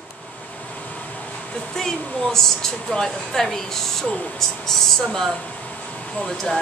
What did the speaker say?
The theme was to write a very short summer holiday.